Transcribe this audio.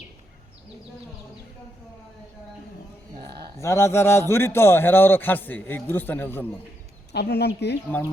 যারা যারা জড়িত হেরা ওরা খাটছে এই গুরুস্থানের জন্য। আপনার নাম কি? আমার।